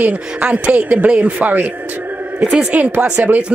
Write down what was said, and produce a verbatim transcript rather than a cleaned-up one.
And take the blame for it. It is impossible. It's